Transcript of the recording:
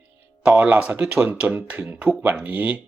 ต่อเหล่าสาธุชนจนถึงทุกวันนี้